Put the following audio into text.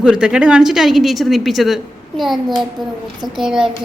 കുരുത്തക്കേട് കാണിച്ചിട്ടായിരിക്കും ടീച്ചർ നിപ്പിച്ചത്. ഞാൻ എപ്പോഴും കുരുത്തക്കേട്.